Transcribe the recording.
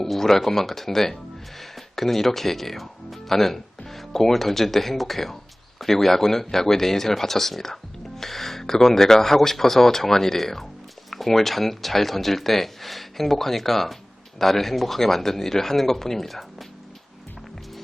우울할 것만 같은데 그는 이렇게 얘기해요. 나는 공을 던질 때 행복해요. 그리고 야구에 내 인생을 바쳤습니다. 그건 내가 하고 싶어서 정한 일이에요. 공을 잘 던질 때 행복하니까 나를 행복하게 만드는 일을 하는 것 뿐입니다.